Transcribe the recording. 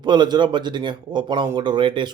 30 லட்ச ரூபா பட்ஜெட்டுங்க. ஓப்பனாக உங்கள்கிட்ட ரேட்டே.